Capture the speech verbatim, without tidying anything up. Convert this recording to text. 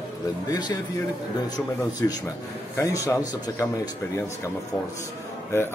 Dhe ndeshja e Fierit do jetë shumë e rëndësishme. Ka një shans sepse ka më eksperiencë, ka më forcë.